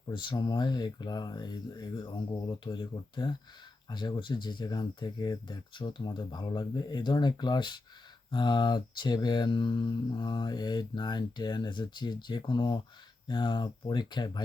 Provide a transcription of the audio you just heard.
পরিশ্রম হয় এই অঙ্কগুলো তৈরি করতে। আশা করছি যে যেখান থেকে দেখছো তোমাদের ভালো লাগবে। এই ধরনের ক্লাস 7, 8, 9, 10, SSC যে কোনো পরীক্ষায়।